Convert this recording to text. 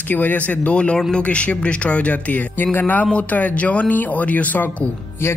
की वजह से दो लौंडों की शिप डिस्ट्रॉय हो जाती है, जिनका नाम होता है जॉनी और युसाकू। यह।